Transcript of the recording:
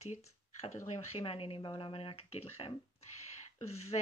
אחד הדברים הכי מעניינים בעולם, אני רק אגיד לכם.